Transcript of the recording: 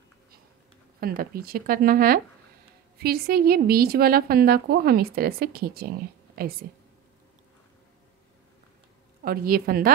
फंदा पीछे करना है। फिर से ये बीच वाला फंदा को हम इस तरह से खींचेंगे ऐसे, और ये फंदा।